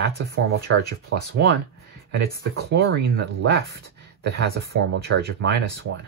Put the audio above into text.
That's a formal charge of +1, and it's the chlorine that left that has a formal charge of -1.